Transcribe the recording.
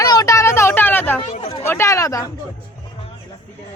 আরে ওটা আলাদা, ওটা আলাদা, ওটা আলাদা।